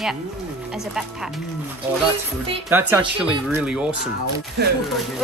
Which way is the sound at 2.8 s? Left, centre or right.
Centre.